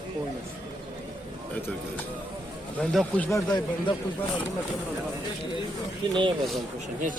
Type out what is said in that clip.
Oynar. Evet arkadaşlar. Bende kuş var dayı, bende kuş var. Ne yapacağım kuşun? Hiç.